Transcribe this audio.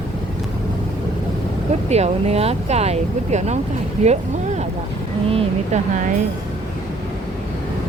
ก๋วยเตี๋ยวเนื้อไก่ก๋วยเตี๋ยวน่องไก่เยอะมากอ่ะ นี่มิสเตอร์ไฮ